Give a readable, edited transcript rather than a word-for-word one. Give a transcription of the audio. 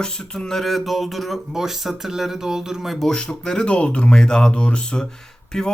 Sütunları doldur, boş satırları doldurmayı, boşlukları doldurmayı daha doğrusu. Pivot.